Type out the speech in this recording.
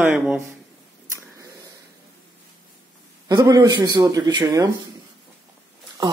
Ему. Это были очень веселые приключения.